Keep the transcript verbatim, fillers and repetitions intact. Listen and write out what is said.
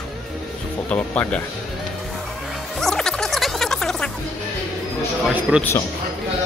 Só faltava pagar. Parte de produção.